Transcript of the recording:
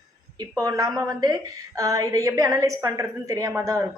இப்போது நாம் வந்து இதை எப்படி அனலைஸ் பண்ணுறதுன்னு தெரியாமல் தான் இருக்கும்.